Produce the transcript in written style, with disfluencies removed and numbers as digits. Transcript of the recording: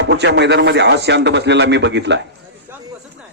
पुढच्या मैदानामध्ये आज शांत बसलेला मी बघितलाय.